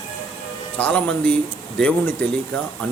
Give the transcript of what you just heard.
చాలామంది దేవుణ్ణి తెలియక.